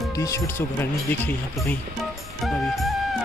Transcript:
T shirts वगैरह नहीं दिखे यहाँ पर कहीं अभी।